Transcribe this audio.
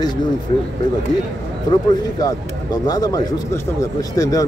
3 mil empregos aqui foram prejudicados. Então nada mais justo que nós estamos aqui estendendo.